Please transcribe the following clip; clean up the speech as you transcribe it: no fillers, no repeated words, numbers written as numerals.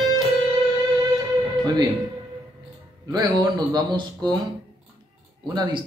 Muy bien. Luego nos vamos con una